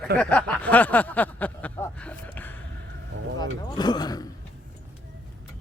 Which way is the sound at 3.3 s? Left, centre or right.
Centre.